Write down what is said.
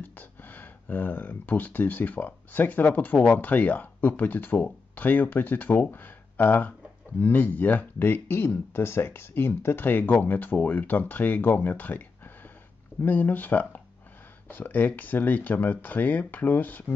Positiv siffra. 6 delat på 2 var en 3. Upphöjt till 2. 3 upphöjt till 2 är 9. Det är inte 6. Inte 3 gånger 2 utan 3 gånger 3. Minus 5. Så x är lika med 3 plus.